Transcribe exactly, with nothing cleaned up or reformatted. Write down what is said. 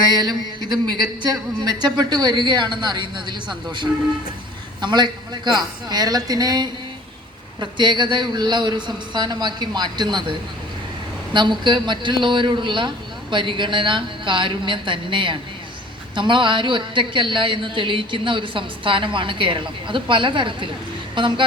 ഏതായാലും ഇത് മികച്ച മെച്ചപ്പെട്ട് വരികയാണെന്ന് അറിയുന്നതിൽ സന്തോഷമുണ്ട്. നമ്മളൊക്കെ കേരളത്തിനെ പ്രത്യേകതയുള്ള ഒരു സംസ്ഥാനമാക്കി മാറ്റുന്നത് നമുക്ക് മറ്റുള്ളവരോടുള്ള പരിഗണന, കാരുണ്യം തന്നെയാണ്. നമ്മൾ ആരും ഒറ്റയ്ക്കല്ല എന്ന് തെളിയിക്കുന്ന ഒരു സംസ്ഥാനമാണ് കേരളം. അത് പലതരത്തിലും. അപ്പോൾ നമുക്ക്.